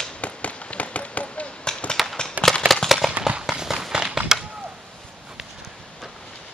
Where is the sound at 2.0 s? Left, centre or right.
Centre.